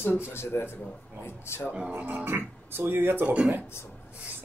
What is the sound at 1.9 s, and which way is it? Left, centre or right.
Speech, right.